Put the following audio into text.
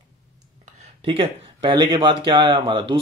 ठीक है, पहले के बाद क्या आया हमारा?